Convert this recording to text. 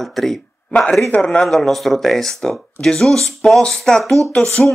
altri. Ma ritornando al nostro testo, Gesù sposta tutto su